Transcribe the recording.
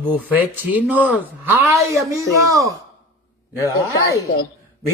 Buffet chinos. ¡Ay, amigo! Sí. Exacto.